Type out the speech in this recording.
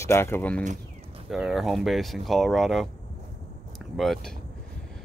Stack of them in our home base in Colorado. But